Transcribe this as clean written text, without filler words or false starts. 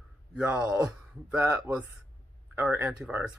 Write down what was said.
Y'all, that was our antivirus.